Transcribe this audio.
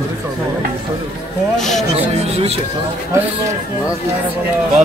Kolay gelsin. Yüzünü çek. Hayırlı olsun. Merhabalar.